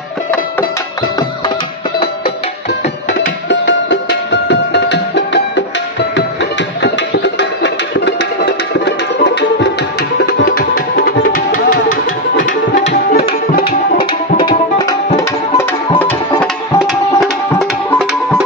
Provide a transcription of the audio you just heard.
(no speech)